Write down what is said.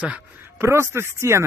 Просто стены.